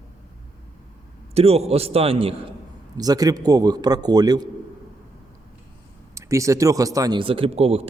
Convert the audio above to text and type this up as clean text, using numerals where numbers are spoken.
Трьох останніх закріпкових проколів. Після трьох останніх закріпкових